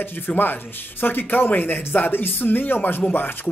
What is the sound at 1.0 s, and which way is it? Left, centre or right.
Speech, left.